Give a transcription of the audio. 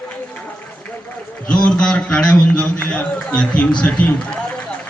जोरदार टाळ्या होऊन जाऊ द्या या थीमसाठी.